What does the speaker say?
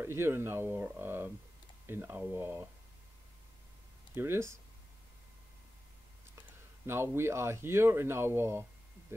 Here in our, here it is. Now we are here in our,